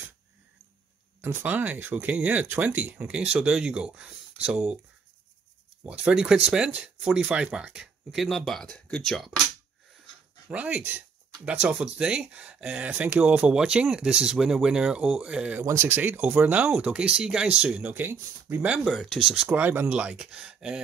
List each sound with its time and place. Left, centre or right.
1.2 s speech: right
3.1 s speech: centre
6.1 s speech: centre
8.5 s speech: centre
10.5 s speech: centre
15.6 s speech: right
18.9 s speech: centre
19.2 s speech: centre